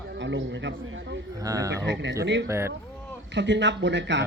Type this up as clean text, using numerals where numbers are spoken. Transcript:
เอาลงนะครับ 5 6 7 8 เท่าที่นับบนอากาศ